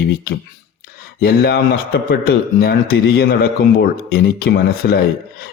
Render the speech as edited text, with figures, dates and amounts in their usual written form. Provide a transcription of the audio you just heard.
ജീവിക്കും. എല്ലാം നഷ്ടപ്പെട്ട് ഞാൻ തിരികെ നടക്കുമ്പോൾ എനിക്ക് മനസ്സിലായി.